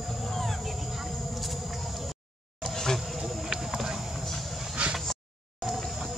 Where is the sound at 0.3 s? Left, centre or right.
Centre.